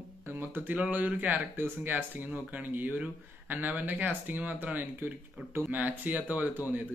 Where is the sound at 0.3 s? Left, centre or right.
Right.